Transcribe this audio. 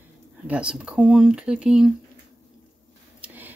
I got some corn cooking.